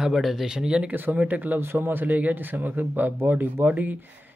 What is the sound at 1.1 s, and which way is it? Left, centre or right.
Speech, right.